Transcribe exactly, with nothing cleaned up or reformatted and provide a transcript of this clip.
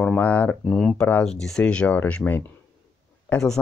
Formar num prazo de seis horas, man. Essa.